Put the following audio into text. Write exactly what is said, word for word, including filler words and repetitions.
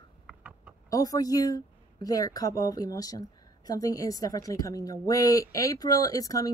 Offer you their cup of emotion. Something is definitely coming your way. April is coming.